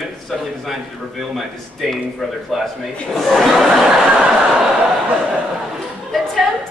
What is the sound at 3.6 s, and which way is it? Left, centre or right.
Speech, centre.